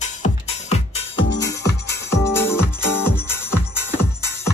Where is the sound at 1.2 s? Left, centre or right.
Left.